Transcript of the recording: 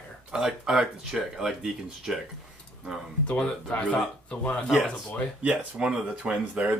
I like the chick. I like Deacon's chick. The one I thought was a boy? Yes, one of the twins there.